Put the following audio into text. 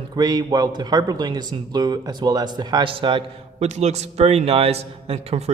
Gray, while the hyperlink is in blue, as well as the hashtag, which looks very nice and comfortable.